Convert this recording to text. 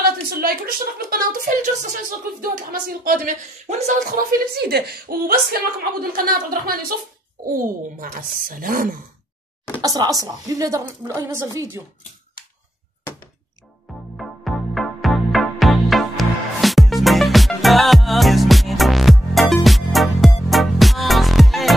لا تنسوا ال like والاشتراك بالقناة وتفعيل الجرس عشان يوصلكم الفيديوهات الحماسية القادمة والنزالات الخرافية الجديدة. وبس كان معكم عبود من قناة عبد الرحمن يوسف، ومع السلامة. أسرع أسرع، بيبليدر بالاي نزل فيديو.